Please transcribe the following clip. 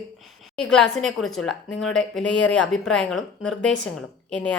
ഈ ക്ലാസ്സിനെ കുറിച്ചുള്ള നിങ്ങളുടെ വിലയേറിയ അഭിപ്രായങ്ങളും നിർദ്ദേശങ്ങളും എന്നെ